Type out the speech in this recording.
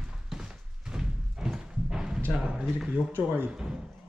자, 이렇게 욕조가 있고.